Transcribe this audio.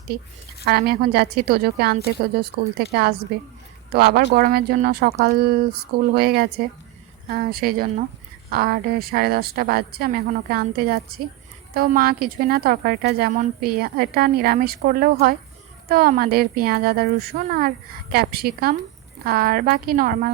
আর আমি এখন যাচ্ছি তোজোকে আনতে, তোজো স্কুল থেকে আসবে। তো আবার গরমের জন্য সকাল স্কুল হয়ে গেছে, সেই জন্য। আর 10:30 বাজছে, আমি এখন ওকে আনতে যাচ্ছি। তো মা কিছুই না, তরকারিটা যেমন এটা নিরামিষ করলেও হয়। তো আমাদের পেঁয়াজ, আদা, রসুন আর ক্যাপসিকাম আর বাকি নর্মাল।